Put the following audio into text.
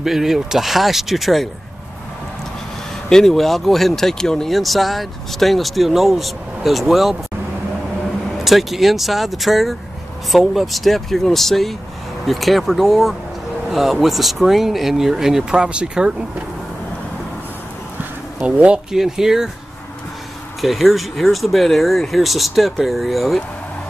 Be able to heist your trailer. Anyway, I'll go ahead and take you on the inside. Stainless steel nose as well. Take you inside the trailer. Fold up step you're going to see. Your camper door with the screen and your privacy curtain. I'll walk in here. Okay, here's the bed area and here's the step area of it.